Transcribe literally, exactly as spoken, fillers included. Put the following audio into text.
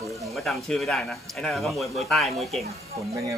ผมก็จำชื่อไม่ได้นะไอ้นั่นก็มวยมวยใต้มวยเก่ง ผลเป็นไง